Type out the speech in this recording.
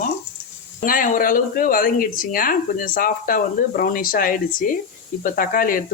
வெங்காயம் ஓரளவுக்கு வதங்கிடுச்சுங்க. கொஞ்சம் சாஃப்டாக வந்து ப்ரௌனிஷாக ஆகிடுச்சு. இப்போ தக்காளி எடுத்து.